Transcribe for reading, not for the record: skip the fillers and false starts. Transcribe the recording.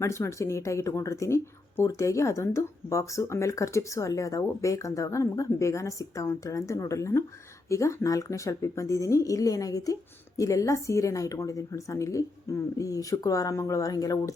ಮಡಿಚಿ ಮಡಿಚಿ ನೀಟಾಗಿ ಇಟ್ಕೊಂಡಿರ್ತೀನಿ ಪೂರ್ತಿಯಾಗಿ. ಅದೊಂದು ಬಾಕ್ಸು, ಆಮೇಲೆ ಕರ್ಚಿಪ್ಸು ಅಲ್ಲೇ ಅದಾವು. ಬೇಕಂದಾಗ ನಮ್ಗೆ ಬೇಗನೆ ಸಿಗ್ತಾವೆ ಅಂತೇಳಂತ ನೋಡ್ರಿ. ನಾನು ಈಗ ನಾಲ್ಕನೇ ಶೆಲ್ಫಿಗೆ ಬಂದಿದ್ದೀನಿ. ಇಲ್ಲಿ ಏನಾಗೈತಿ, ಇಲ್ಲೆಲ್ಲ ಸೀರೆನ ಇಟ್ಕೊಂಡಿದ್ದೀನಿ ಫ್ರೆಂಡ್ಸ್. ನಾನು ಇಲ್ಲಿ ಈ ಶುಕ್ರವಾರ ಮಂಗಳವಾರ ಹಿಂಗೆಲ್ಲ.